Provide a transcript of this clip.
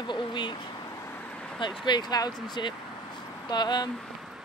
All week, like grey clouds and shit. But.